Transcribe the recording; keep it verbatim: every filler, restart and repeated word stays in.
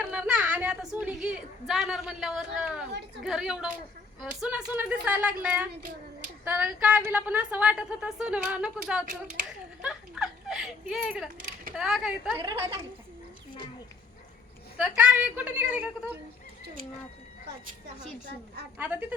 करणार ना. आणि आता सोनी गी जाणार म्हणल्यावर अं, घर एवढं अं, सुना सुना दिसायला लागलंय. तर कावीला पण असं वाटत होतं, सोनं मला नको जाऊ तू, ये इकडं. तर का इथं तर कावी कुठे निघाली का तू आता तिथं?